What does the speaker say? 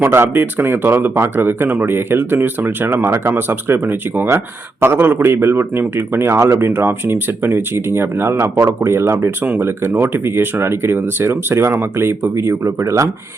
போன்ற அப்டேட்ஸ்க்கு நீங்கள் தொடர்ந்து பார்க்குறதுக்கு நம்மளுடைய ஹெல்த் நியூஸ் தமிழ் சேனலை மறக்காமல் சப்ஸ்கிரைப் பண்ணி வச்சுக்கோங்க. பக்கத்தில் இருக்கக்கூடிய பெல் பட்டனையும் கிளிக் பண்ணி ஆல் அப்படின்ற ஆப்ஷனையும் செட் பண்ணி வச்சுக்கிட்டீங்க அப்படின்னா நான் போடக்கூடிய எல்லா அப்டேட்ஸும் உங்களுக்கு நோட்டிஃபிகேஷன் அடிக்கடி வந்து சேரும். சரி வாங்க மக்களை, இப்போ வீடியோக்குள்ளே போயிடலாம்.